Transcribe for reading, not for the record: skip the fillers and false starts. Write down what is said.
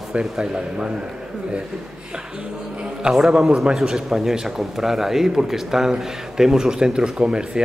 Oferta e la demanda. Agora vamos máis os españois a comprar aí porque temos os centros comerciais.